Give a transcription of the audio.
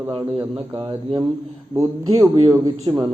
എന്ന കാര്യം ബുദ്ധി ഉപയോഗിച്ച്.